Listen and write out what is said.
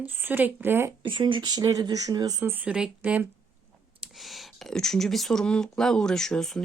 Sürekli üçüncü kişileri düşünüyorsun, sürekli üçüncü bir sorumlulukla uğraşıyorsun.